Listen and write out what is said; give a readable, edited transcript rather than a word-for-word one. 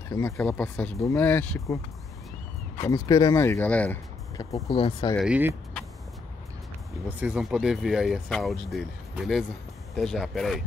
Naquela passagem do México. Estamos esperando aí, galera. Daqui a pouco o Luan sai aí. E vocês vão poder ver aí essa Audi dele, beleza? Até já, pera aí.